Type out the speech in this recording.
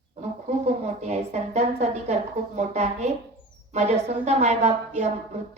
म्हणून खूप मोठे आहे. संतांचा अधिकार खूप मोठा आहे. माझ्या संत मायबाप या मृत्यू.